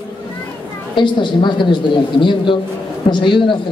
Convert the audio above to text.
Estas imágenes del nacimiento nos ayudan a